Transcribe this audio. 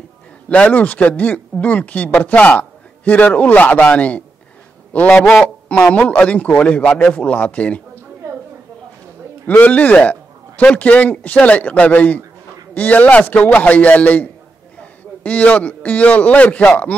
Laaluushka duulkii bartaa hirar u laacdaane, labo maamul adinkoo leh baa dheef u lahateene. Loolida tolkeen shalay qabay iyo laaska waxa yaallay iyo layrka.